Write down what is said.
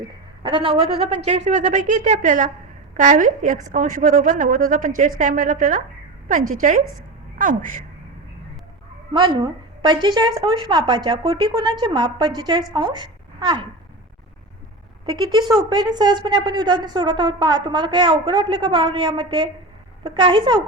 आता 90 वजा 45 वजाबाकी येते आपल्याला. काय होईल? एक्स अंश बरोबर 90 वजा 45 काय मिळेल आपल्याला? 45 अंश. म्हणून 45 अंश मापाच्या कोटिकोनाचे माप 45 अंश आहे. तर किती सोपे आणि सहजपणे आपण उदाहरण सोडवत आहोत पहा. तुम्हाला काही अवघड वाटले का बाळांनो यामध्ये? तर काहीच अवघड.